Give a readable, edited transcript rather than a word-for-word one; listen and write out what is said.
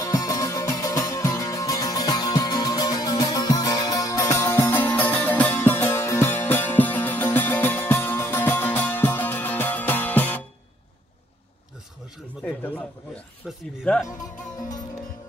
دەست خۆش، خزمەت قبوڵ. بەس.